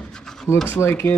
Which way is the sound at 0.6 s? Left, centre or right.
Left.